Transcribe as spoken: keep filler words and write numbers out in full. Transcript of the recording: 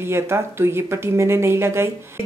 लिया था, तो ये पट्टी मैंने नहीं लगाई।